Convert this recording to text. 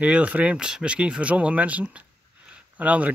Heel vreemd, misschien voor sommige mensen. Aan de andere